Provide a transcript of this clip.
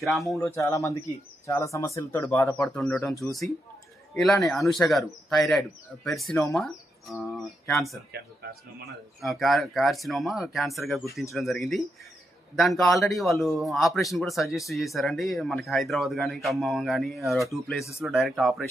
గ్రామంలో చాలా మందికి చాలా సమస్యలతో బాధపడుతుండటం చూసి ఇలానే అనుష గారు థైరాయిడ్ పెర్సినోమా క్యాన్సర్ కార్సినోమా క్యాన్సర్గా గుర్తించడం జరిగింది. దానికి ఆల్రెడీ వాళ్ళు ఆపరేషన్ కూడా సజెస్ట్ చేశారండి. మనకి హైదరాబాద్ కానీ ఖమ్మం కానీ 2 ప్లేసెస్లో డైరెక్ట్ ఆపరేషన్.